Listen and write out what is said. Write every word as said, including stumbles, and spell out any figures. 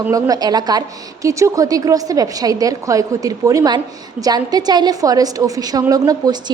সংলগ্ন এলাকার কিছু ক্ষতিগ্রস্ত ব্যবসায়ীদের ক্ষয়ক্ষতির পরিমাণ জানতে চাইলে ফরেস্ট অফিস সংলগ্ন পশ্চিম।